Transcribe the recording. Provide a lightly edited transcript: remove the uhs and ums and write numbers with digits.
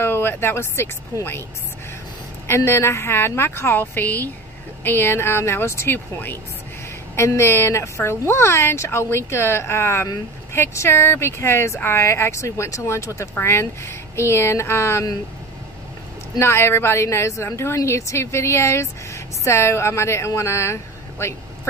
That was 6 points. And then I had my coffee, and that was 2 points. And then for lunch, I'll link a picture because I actually went to lunch with a friend, and not everybody knows that I'm doing YouTube videos, so I didn't want to like